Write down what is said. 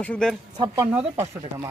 দর্শকদের? 56,500 টাকা।